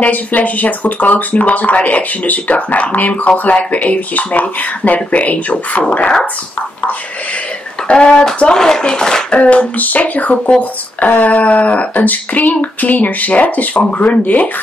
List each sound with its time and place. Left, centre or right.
0.0 s speech: left
7.9 s speech: left
9.3 s speech: left